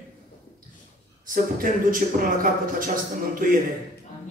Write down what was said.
Să putem duce până la capăt această mântuire.